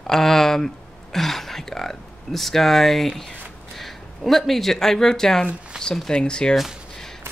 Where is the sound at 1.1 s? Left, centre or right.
Centre; by 6.5 s left.